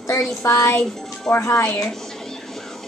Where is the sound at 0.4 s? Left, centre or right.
Left.